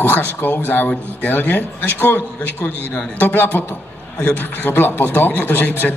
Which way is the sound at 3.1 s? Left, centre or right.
Left.